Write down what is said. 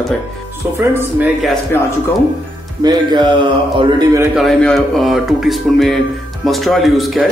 है। So friends, मैं gas पे आ चुका हूँ। मैं ऑलरेडी मेरे कढ़ाई में 2 टीस्पून में mustard oil use किया है।